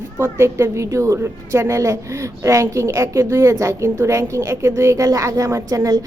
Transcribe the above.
প্রত্যেকটা ভিডিওর চ্যানেলে র্যাঙ্কিং 1-এ 2-এ যায়, কিন্তু র্যাঙ্কিং 1-এ 2-এ গেলে আগে আমার চ্যানেল।